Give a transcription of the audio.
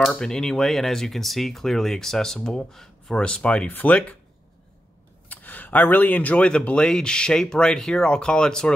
In any way, and as you can see, clearly accessible for a Spidey flick. I really enjoy the blade shape right here. I'll call it sort